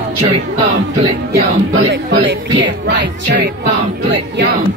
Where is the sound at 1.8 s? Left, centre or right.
Right.